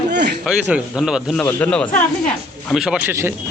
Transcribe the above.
হয়ে গেছে, হয়ে গেছে। ধন্যবাদ, ধন্যবাদ, ধন্যবাদ। আমি সবার শেষে।